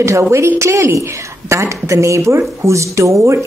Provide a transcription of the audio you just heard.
Her very clearly that the neighbor whose door